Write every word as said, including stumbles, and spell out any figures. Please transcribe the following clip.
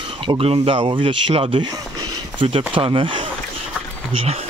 Oglądało. Widać ślady wydeptane. Także.